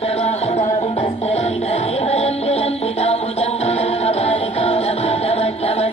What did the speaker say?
प्रवाहपावितस्थले।